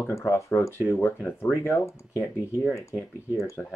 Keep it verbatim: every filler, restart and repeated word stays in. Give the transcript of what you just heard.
Looking across row two, where can a three go? It can't be here and it can't be here, so it